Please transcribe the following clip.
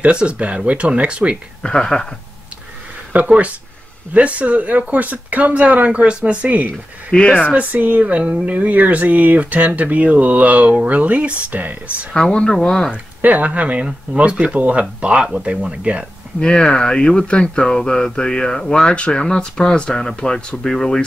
This is bad. Wait till next week. Of course, it comes out on Christmas Eve. Yeah. Christmas Eve and New Year's Eve tend to be low release days. I wonder why. Yeah, I mean, most people have bought what they want to get. Yeah, you would think, though, well, actually, I'm not surprised Aniplex would be releasing